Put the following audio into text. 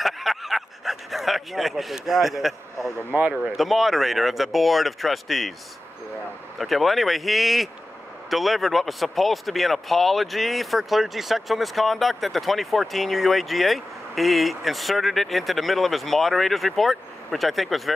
Okay. No, but the guy that, oh, the moderator. The moderator of the Board of Trustees. Yeah. Okay, well, anyway, he delivered what was supposed to be an apology for clergy sexual misconduct at the 2014 UUAGA. He inserted it into the middle of his moderator's report, which I think was very